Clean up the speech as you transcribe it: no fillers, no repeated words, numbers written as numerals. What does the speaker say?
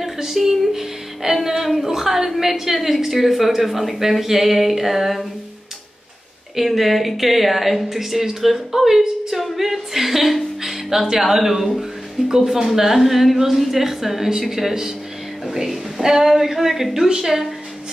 Gezien. En hoe gaat het met je? Dus ik stuurde een foto van ik ben met JJ in de Ikea. En toen stuurde ze terug, oh, je ziet zo wit. Ik dacht, ja hallo. Die kop van vandaag die was niet echt een succes. Oké, ik ga lekker douchen.